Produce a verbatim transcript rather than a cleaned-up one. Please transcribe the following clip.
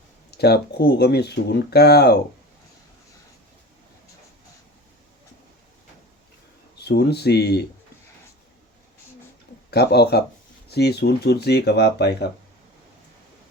จับคู่ก็มีศูนย์เก้า ศูนย์สี่ ครับเอาครับสี่ศูนย์ศูนย์สี่ก็ว่าไปครับ